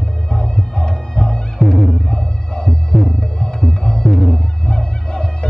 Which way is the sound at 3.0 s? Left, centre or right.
Left.